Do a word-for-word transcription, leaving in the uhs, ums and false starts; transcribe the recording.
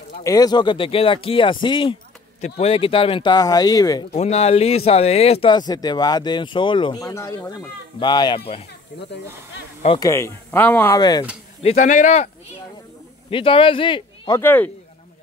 Eso que te queda aquí así, te puede quitar ventaja ahí, ve. Una lisa de estas se te va de un solo. Vaya, pues. Ok, vamos a ver. ¿Lista negra? ¿Lista, Bessy? Ok.